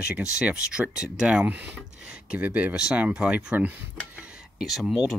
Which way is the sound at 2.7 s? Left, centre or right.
Centre.